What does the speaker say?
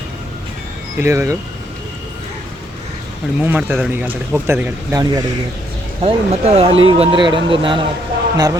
ಇಲ್ಲಿರೋದು ನೋಡಿ, ಮೂವ್ ಮಾಡ್ತಾ ಇದ್ದಾರೆ ಈಗ. ಆಲ್ರೆಡಿ ಹೋಗ್ತಾ ಇದೆ ಗಾಡಿ, ದಾವಣಗೆರೆ ಗಾಡಿ. ಹಾಗಾಗಿ ಮತ್ತೆ ಅಲ್ಲಿ ಒಂದರೆ ಗಾಡಿ ಒಂದು ನಾನು ನಾರ್ಮಲ್.